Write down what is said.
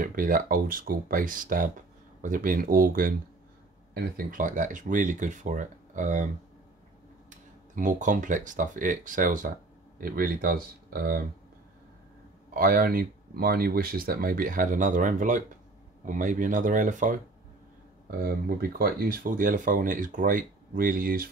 It be that old school bass stab, whether it be an organ, anything like that, it's really good for it. The more complex stuff it excels at, it really does. My only wish is that maybe it had another envelope or maybe another LFO. Would be quite useful. The LFO on it is great, really useful.